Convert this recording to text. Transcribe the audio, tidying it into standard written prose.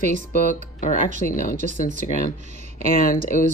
Facebook, or actually no, just Instagram, and it was